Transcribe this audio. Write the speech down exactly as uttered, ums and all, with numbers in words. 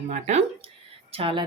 అనమాట. చాలా.